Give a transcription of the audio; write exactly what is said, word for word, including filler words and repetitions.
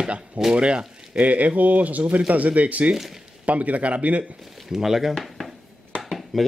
Ωραία. Ε, έχω, σας έχω φέρει τα ζετ έξι. Πάμε και τα καραμπίνερ. Μαλάκα.